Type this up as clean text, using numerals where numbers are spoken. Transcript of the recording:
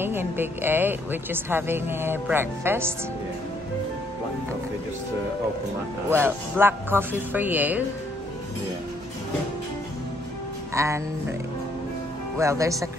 In Big A, we're just having a breakfast. Yeah, black coffee just to open my eyes. Well, black coffee for you. Yeah. And well, there's a